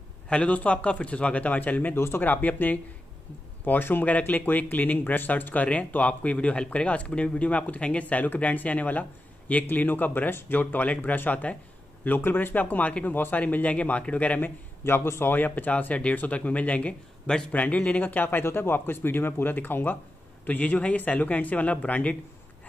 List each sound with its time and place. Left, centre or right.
0.3 s speech: left
2.0 s speech: left
2.2 s speech: left
12.0 s speech: left
14.9 s speech: left